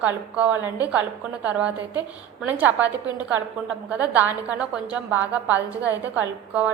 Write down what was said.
కలుపుకోవాలండి. కలుపుకున్న తర్వాత అయితే మనం చపాతీ పిండి కలుపుకుంటాం కదా, దానికన్నా కొంచెం బాగా పల్చగా అయితే కలుపుకోవాలి.